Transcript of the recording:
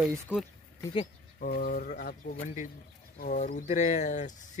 School, ठीक है। और आपको बंटी और उधर।